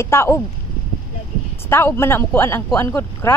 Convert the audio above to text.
Taob. Lagi. Sa taob man na mo kuan ang kuan gud.